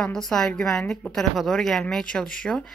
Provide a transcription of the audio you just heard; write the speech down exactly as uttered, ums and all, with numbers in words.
Anda sahil güvenlik bu tarafa doğru gelmeye çalışıyor.